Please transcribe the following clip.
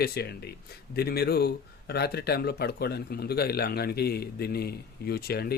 చేసేయండి. దీన్ని మీరు రాత్రి టైంలో పడుకోవడానికి ముందుగా ఇలా అంగానికి దీన్ని యూజ్ చేయండి.